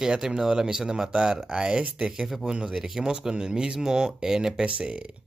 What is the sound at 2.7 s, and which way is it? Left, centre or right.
Speech, centre.